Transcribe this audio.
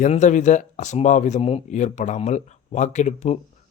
எந்தவித அசம்பாவிதமும் ஏற்படாமல் வாக்கெடுப்பு.